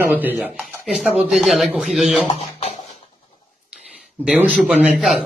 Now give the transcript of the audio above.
Botella. Esta botella la he cogido yo de un supermercado.